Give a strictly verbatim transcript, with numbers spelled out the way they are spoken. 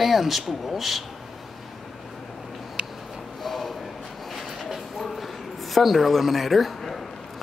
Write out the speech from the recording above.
Fan spools. Fender eliminator.